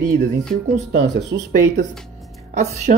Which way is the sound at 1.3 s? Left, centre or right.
Right.